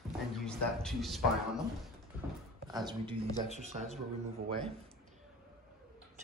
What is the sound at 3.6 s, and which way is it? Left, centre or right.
Speech, centre.